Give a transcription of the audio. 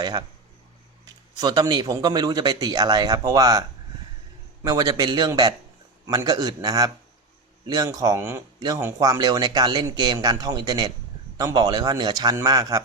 ครับ ส่วนตำหนิผมก็ไม่รู้จะไปติอะไรครับ เพราะว่า ไม่ว่าจะเป็นเรื่องแบตมันก็อึดนะครับ เรื่องของความเร็วในการเล่นเกมการท่องอินเทอร์เน็ต ต้องบอกเลยว่าเหนือชั้นมากครับ